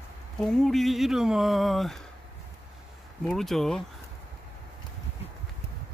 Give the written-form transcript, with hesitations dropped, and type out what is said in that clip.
봉우리 이름은 모르죠.